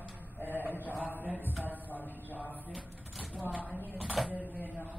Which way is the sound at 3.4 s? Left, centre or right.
Left.